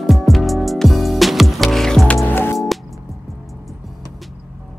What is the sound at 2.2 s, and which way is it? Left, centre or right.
Music, left.